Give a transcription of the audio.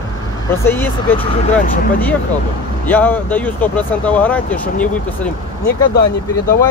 Просто если бы я чуть-чуть раньше подъехал бы, я даю 100% гарантию, что мне выписали, никогда не передавай.